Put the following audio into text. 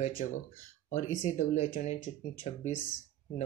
को। और इसे WHO ने 26।